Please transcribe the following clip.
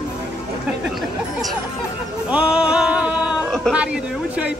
Oh, how do you do? Cheap.